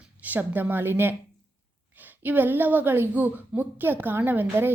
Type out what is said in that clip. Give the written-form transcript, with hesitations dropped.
ಶಬ್ದ ಮಾಲಿನ್ಯ. ಇವೆಲ್ಲವುಗಳಿಗೂ ಮುಖ್ಯ ಕಾರಣವೆಂದರೆ.